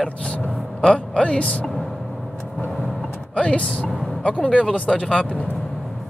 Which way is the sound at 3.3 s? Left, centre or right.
Left.